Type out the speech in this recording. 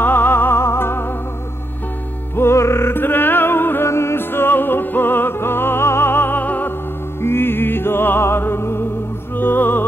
Per treure'ns del pecat i dar-nos.